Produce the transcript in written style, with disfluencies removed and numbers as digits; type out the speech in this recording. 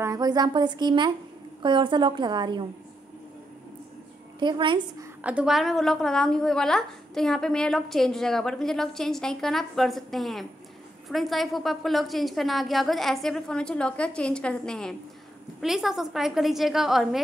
For example इसकी मैं कोई और सा लॉक लगा रही हूँ, ठीक है फ्रेंड्स। और दोबारा मैं वो लॉक लगाऊंगी वही वाला, तो यहाँ पे मेरा लॉक चेंज हो जाएगा, बट मुझे लॉक चेंज नहीं करना, आप कर सकते हैं। Friends I hope आपको लॉक चेंज करना आ गया होगा। ऐसे अपने फ़ोन में लॉक चेंज कर सकते हैं। प्लीज़ आप सब्सक्राइब कर लीजिएगा और मेरे।